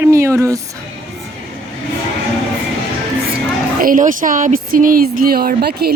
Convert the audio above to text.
Vermiyoruz. Eloş abisini izliyor. Bak.